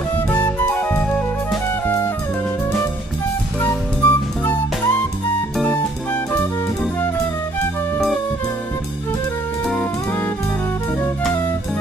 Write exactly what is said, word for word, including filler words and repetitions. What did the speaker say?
(no speech)